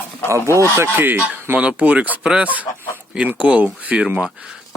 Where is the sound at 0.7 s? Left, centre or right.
Right.